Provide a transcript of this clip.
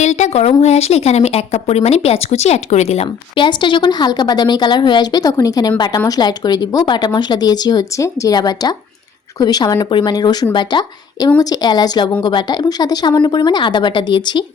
তেলটা গরম হয়ে আসলে এখানে আমি 1 কাপ পরিমাণে পেঁয়াজ কুচি অ্যাড করে দিলাম। পেঁয়াজটা যখন হালকা বাদামি কালার হয়ে আসবে তখন এখানে আমি বাটা মশলা অ্যাড করে দিব। বাটা মশলা দিয়েছি হচ্ছে জিরা বাটা, খুবই সামান্য পরিমাণে রসুন বাটা এবং হচ্ছে এলাচ লবঙ্গ বাটা এবং সাথে সামান্য পরিমাণে আদা বাটা দিয়েছি।